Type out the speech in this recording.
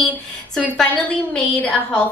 So we finally made a haul.